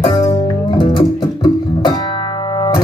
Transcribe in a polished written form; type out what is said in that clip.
(no speech)